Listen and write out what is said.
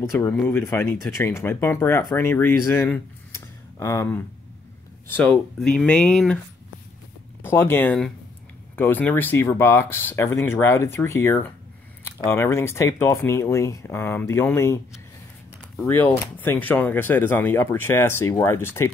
To remove it if I need to change my bumper out for any reason. So the main plug-in goes in the receiver box. Everything's routed through here. Everything's taped off neatly. The only real thing showing, like I said, is on the upper chassis where I just taped